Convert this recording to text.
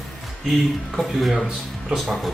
I kopiując rozpakowuję.